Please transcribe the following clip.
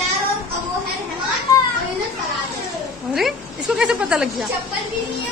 और वो है रहमान और इधर फराज है। अरे इसको कैसे पता लग गया? चप्पल भी नहीं है।